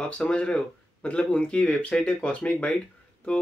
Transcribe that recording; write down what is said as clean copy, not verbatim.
आप समझ रहे हो, मतलब उनकी वेबसाइट है कॉस्मिक बाइट, तो।